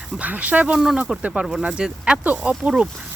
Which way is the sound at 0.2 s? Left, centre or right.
Right.